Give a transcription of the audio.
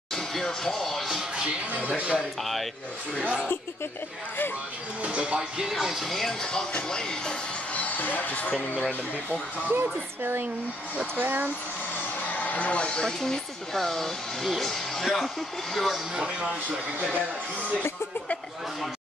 Pierre-Paul is jamming. Hi. But by getting his hands up late. Just filming the random people? Yeah, just filming what's around. Watching the Super Bowl. Yeah. Yeah. 29 seconds.